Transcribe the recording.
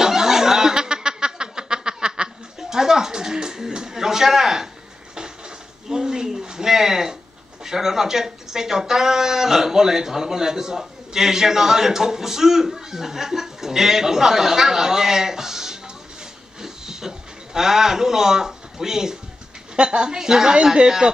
Hais tuaj. Zoo siab na. Nej sawv daws noj tsiab peb caug tag lawm, ces zaum no yog tshuav kuv xwb. Ces kuv noj tom qab lawm ces hnub no kuv yeej Tsis muaj ib nteg.